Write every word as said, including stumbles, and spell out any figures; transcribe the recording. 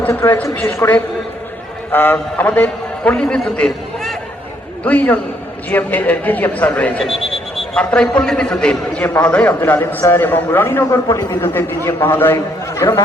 উপস্থিত রয়েছে। বিশেষ করে আহ, আমাদের পল্লী বিদ্যুতের দুইজন GM, DGM sir রয়েছেন। আত্রাই পল্লী বিদ্যুতের ডিজিএম মহোদয় আব্দুল আলিম স্যার এবং রানীনগর পল্লী বিদ্যুতের ডিজিএম মহোদয়।